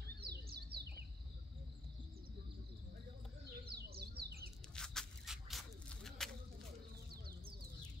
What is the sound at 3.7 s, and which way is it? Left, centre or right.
Bird, right.